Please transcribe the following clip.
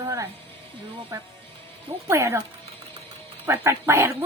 ท่าไหร่ดูว่าแป๊บ ลูก8เหรอ888คุณ